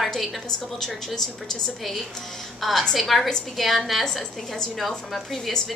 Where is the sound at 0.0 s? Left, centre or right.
Centre.